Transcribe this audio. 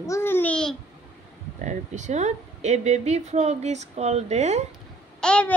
Googling. তাৰপিছত, a baby frog is called a? A.